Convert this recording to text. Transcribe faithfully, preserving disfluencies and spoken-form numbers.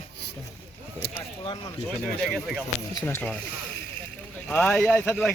পিছনে আসলে ভালো। I I.